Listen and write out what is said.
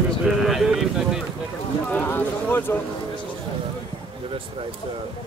De wedstrijd.